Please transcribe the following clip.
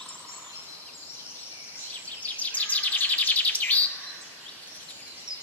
(no speech)